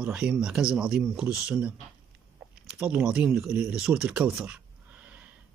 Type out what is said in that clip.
الرحيم. كنز عظيم من كنوز السنة، فضل عظيم لسورة الكوثر.